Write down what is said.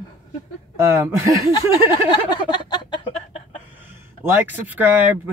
Like, subscribe,